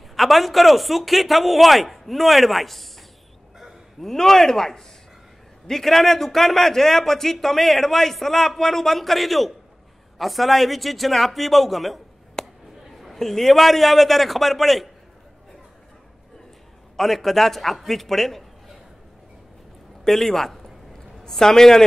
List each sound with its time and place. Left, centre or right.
0.1 s a man's voice: centre
12.4 s a sound: centre
12.9 s chatter: centre
13.2 s a man's voice: centre
16.9 s a man's voice: centre
20.1 s a sound: centre